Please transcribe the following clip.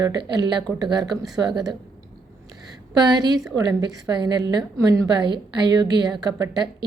എല്ലാ കൂട്ടുകാർക്കും സ്വാഗതം. പാരീസ് ഒളിമ്പിക്സ് ഫൈനലിന് മുൻപായി അയോഗ്യയാക്കപ്പെട്ട.